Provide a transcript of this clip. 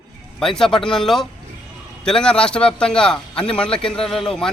భైంసా పట్టణంలో తెలంగాణ రాష్ట్ర వ్యాప్తంగా అన్ని మండల కేంద్రాలలో.